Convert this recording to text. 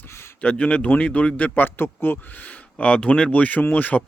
যার জন্য ধনী দরিদ্রের পার্থক্য, ধনের বৈষম্য সব।